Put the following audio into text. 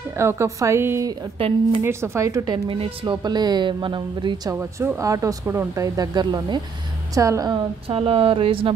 ఒక 5-10 minutes, 5 to 10 minutes లోపలే మనం రీచ్ అవ్వచ్చు. ఆటోస్ కూడా ఉంటాయి దగ్గరలోనే. చాలా చాలా రీజనబుల్.